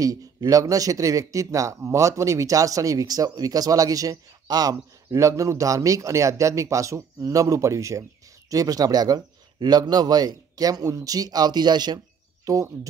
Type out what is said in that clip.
લગ્ન ક્ષેત્રે વ્યક્તિના મહત્ત્વની વિચારસરણી વિકસવા લાગી છે. આમ લગ્નનું ધાર્મિક અને આધ્યાત્મિક પાસું નબળું પડ્યું છે. જોઈએ પ્રશ્ન આપણે આગળ, લગ્ન વય કેમ ઊંચી આવતી જાય છે? તો